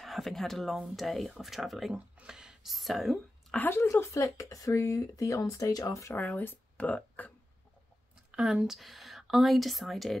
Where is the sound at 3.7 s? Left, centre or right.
Left.